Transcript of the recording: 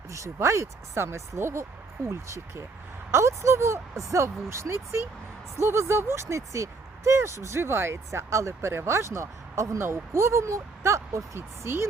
Вживають саме слово кульчики. А от слово завушниці теж вживається, але переважно в науковому та офіційному.